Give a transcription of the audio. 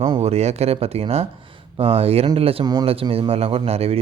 ஒரு ஏக்கரே பார்த்தீங்கன்னா 2 லட்சம் 3 லட்சம் இது மாதிரிலாம் கூட நிறைய வீடியோ.